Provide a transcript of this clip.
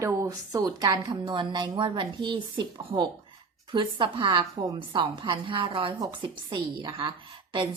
ดูสูตรการคำนวณในงวดวันที่ 16 พฤษภาคม 2564 นะคะ เป็น